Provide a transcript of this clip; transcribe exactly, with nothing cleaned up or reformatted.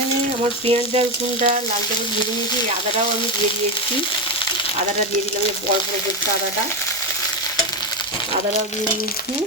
আমার পেঁয়াজটা রসুনটা লালচে করে ভেজে নিয়েছি। আদাটাও আমি দিয়ে দিয়েছি, আদাটা দিয়ে দিলাম, যে বড় বড় গোটা আদাটা, আদাটাও দিয়ে দিয়েছি।